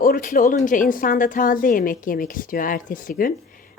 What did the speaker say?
Oruçlu olunca insan da taze yemek yemek istiyor ertesi gün.